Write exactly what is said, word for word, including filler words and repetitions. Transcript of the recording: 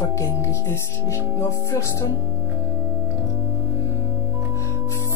Vergänglich ist, nicht nur Fürsten.